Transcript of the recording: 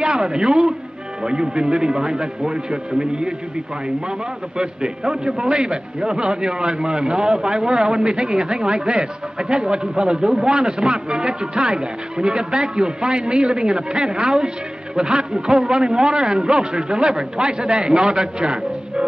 Reality. You? Well, you've been living behind that boiled shirt so many years, you'd be crying mama the first day. Don't you believe it? You're not in your right mind. No, if I were, I wouldn't be thinking a thing like this. I tell you what you fellas do. Go on to Sumatra and get your tiger. When you get back, you'll find me living in a penthouse with hot and cold running water and groceries delivered twice a day. Not a chance.